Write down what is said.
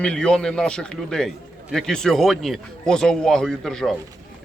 Мільйони наших людей, які сьогодні поза увагою держави.